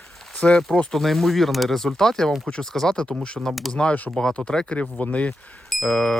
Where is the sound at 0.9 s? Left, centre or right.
Centre; by 5.3 s left.